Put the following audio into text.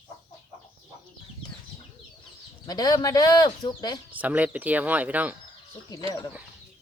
มาเด้อ มาเด้อ สุกเด้ สำเร็จเป็นที่เรียบร้อยพี่น้อง สุกกินแล้วแล้วบ่